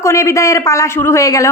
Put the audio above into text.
কনে বিদায়ের পালা শুরু হয়ে গেল।